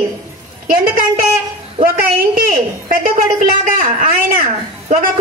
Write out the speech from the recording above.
ఎందుకంటే ఒక ఇంటి పెద్ద కొడుకులాగా ఆయన ఒక.